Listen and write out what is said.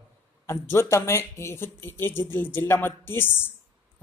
અને જો તમે એ જિલ્લામાં 30